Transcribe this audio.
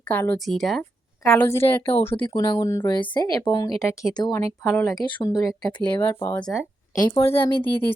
কালো জিরা। কালো জিরার একটা ঔষধি গুণাগুণ রয়েছে এবং এটা খেতেও অনেক ভালো লাগে, সুন্দর একটা ফ্লেভার পাওয়া যায়। এই পর্যায়ে আমি দিয়ে দিচ্ছি।